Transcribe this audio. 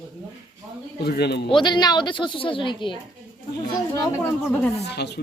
ওদের কেন? ওদের না, ওদের শ্বশুর শাশুড়িকে। শাশুড়ি।